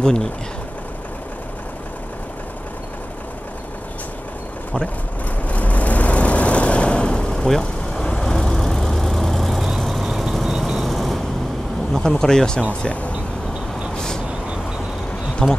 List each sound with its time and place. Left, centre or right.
0.0 s speech: centre
5.5 s vehicle: left; by 10.0 s centre
10.0 s vehicle: centre
10.8 s vehicle: centre
11.9 s speech: centre
13.9 s vehicle: centre
15.4 s speech: centre